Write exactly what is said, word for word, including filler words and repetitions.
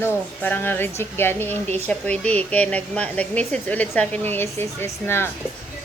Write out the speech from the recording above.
Parang reject gani, hindi siya pwede. Kaya nag nag-message ulit sa akin yung S S S na.